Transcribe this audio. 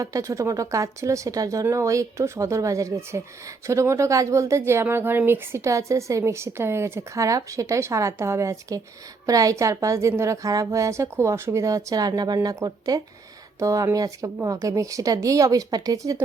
একটা ছোটো মোটো কাজ ছিল, সেটার জন্য ওই একটু সদর বাজার গেছে। ছোটো মোটো কাজ বলতে যে আমার ঘরে মিক্সিটা আছে, সেই মিক্সিটা হয়ে গেছে খারাপ, সেটাই সারাতে হবে আজকে। প্রায় 4-5 দিন ধরে খারাপ হয়ে আছে, খুব অসুবিধা হচ্ছে রান্না বান্না করতে। তো আমি আজকে ওকে মিক্সিটা দিয়েই অফিস পাঠিয়েছি যে।